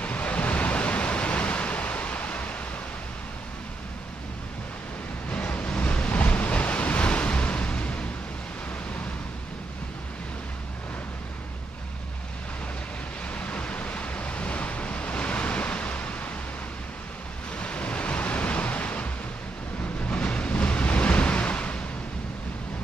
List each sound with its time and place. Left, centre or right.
0.0 s waves: left
5.3 s waves: left
13.3 s waves: left
17.6 s waves: left
20.1 s waves: left